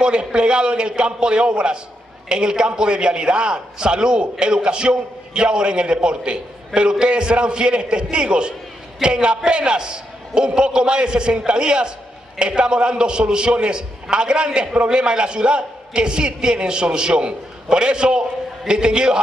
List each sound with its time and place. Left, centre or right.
0.0 s a man's voice: right